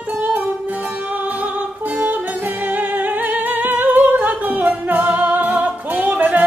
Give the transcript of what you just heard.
Donna come me, una donna come me.